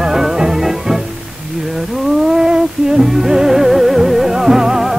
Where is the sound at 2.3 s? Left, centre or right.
Centre.